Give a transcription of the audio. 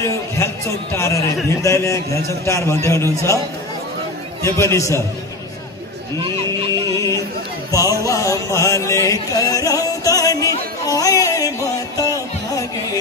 घ्यालचोक टार अरे, भीम दाइले घ्यालचोक टार भन्दै हुनुहुन्छ, त्यो पनि छ। बाबुआमाले कराउँदा नि आए म त भागे।